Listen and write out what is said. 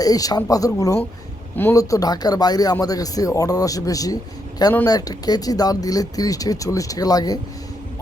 এই শান পাথরগুলো মূলত ঢাকার বাইরে আমাদের কাছে অর্ডার আসে বেশি, কেননা একটা কেচি দাঁড় দিলে 30 থেকে 40 টাকা লাগে।